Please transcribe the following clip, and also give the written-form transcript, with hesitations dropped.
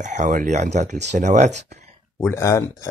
حوالي عندها 3 سنوات، والآن.